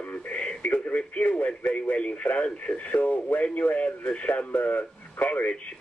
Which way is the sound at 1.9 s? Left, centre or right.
Left.